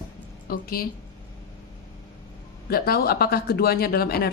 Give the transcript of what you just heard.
Oke. Gak tahu apakah keduanya dalam energi.